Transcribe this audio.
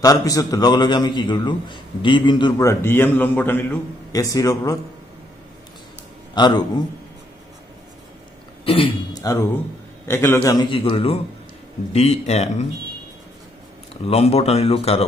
তাৰপিছত লগে লগে আমি কি কৰিলোঁ? ডি বিন্দুৰ পৰা DM লম্ব টানিলোঁ এ চিৰ ওপৰত আৰু একেলগে আমি কি কৰিলোঁ? DM লম্ব টানিলোঁ কাৰ?